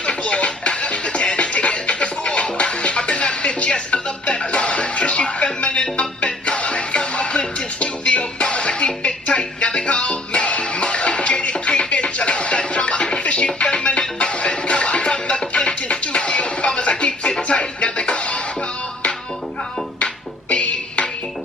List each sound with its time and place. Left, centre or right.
0.0 s music: left
20.0 s music: left